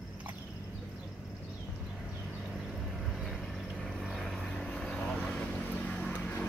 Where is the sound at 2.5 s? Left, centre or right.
Centre.